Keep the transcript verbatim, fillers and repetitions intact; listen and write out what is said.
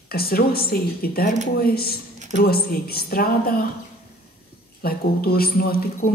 Kas rosīgi darbojas, rosīgi strādā, lai kultūras notikumi.